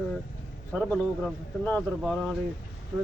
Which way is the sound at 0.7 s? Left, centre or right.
Centre.